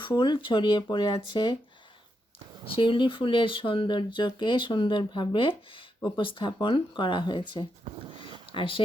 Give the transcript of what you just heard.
ফুল ছড়িয়ে পড়ে আছে। শিউলি ফুলের সৌন্দর্যকে সুন্দরভাবে উপস্থাপন করা হয়েছে। আর।